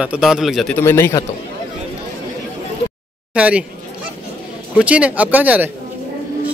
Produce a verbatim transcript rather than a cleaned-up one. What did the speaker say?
तो दांत में लग जाती है, तो मैं नहीं खाता हूँ। सारी कुछ ही नहीं। अब कहाँ जा रहा है?